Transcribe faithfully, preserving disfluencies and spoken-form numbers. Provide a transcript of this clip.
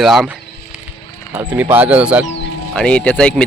राम हा तुम्ही पाहतच असाल आणि त्याचा एक मित्र.